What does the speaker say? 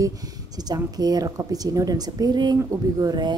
secangkir kopi cino dan sepiring ubi goreng.